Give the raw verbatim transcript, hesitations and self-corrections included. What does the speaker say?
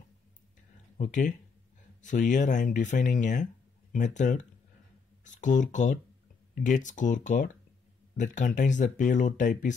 Okay, so here I am defining a method scorecard, get scorecard, that contains the payload type is.